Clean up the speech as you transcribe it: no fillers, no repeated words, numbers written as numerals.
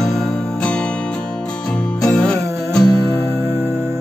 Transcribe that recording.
(no speech)